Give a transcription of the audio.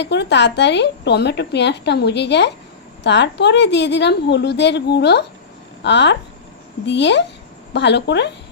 করে তাড়াতাড়ি টমেটো পেঁয়াজটা মজে যায়। তারপরে দিয়ে দিলাম হলুদের গুঁড়ো, আর দিয়ে ভালো করে।